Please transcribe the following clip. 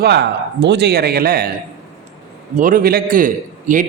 பூஜை அறைகளை ஒரு விளக்கு.